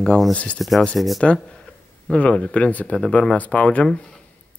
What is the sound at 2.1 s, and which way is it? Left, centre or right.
Speech, left.